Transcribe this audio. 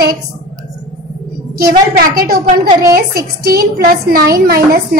x, केवल bracket open कर रहे हैं, 16 plus 9 minus.